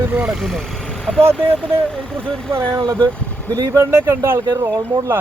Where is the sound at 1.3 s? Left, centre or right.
Centre.